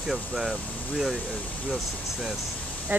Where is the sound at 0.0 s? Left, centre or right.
Centre.